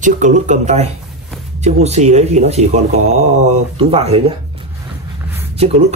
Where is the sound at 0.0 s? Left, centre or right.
Right.